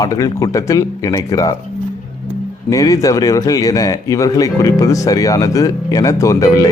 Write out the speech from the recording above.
மாடுகள் கூட்டத்தில் இணைக்கிறார். நெறி தவறியவர்கள் என இவர்களை குறிப்பது சரியானது என தோன்றவில்லை.